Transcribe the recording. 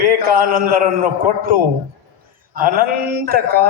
ವಿವೇಕಾನಂದರನ್ನು ಕೊಟ್ಟು ಅನಂತ ಕಾಲ.